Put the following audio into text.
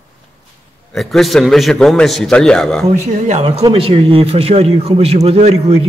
E questo invece come si tagliava? Come si tagliava, come si faceva, come si poteva.